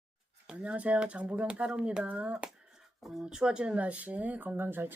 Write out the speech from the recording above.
안녕하세요. 장보경 타로입니다. 추워지는 날씨 건강 잘.